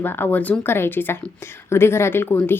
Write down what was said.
आवर्जून करायचीच आहे. अगदी घरातील कोणतीही.